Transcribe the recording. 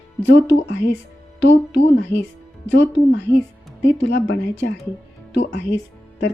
जो तू आहेस तो तू नाहीस, जो तू नाहीस ते तुला बनायचे आहे. तू आहेस तर.